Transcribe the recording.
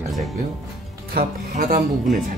잘 되고요. top 하단 부분에 잘.